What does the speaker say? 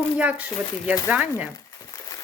Пом'якшувати в'язання.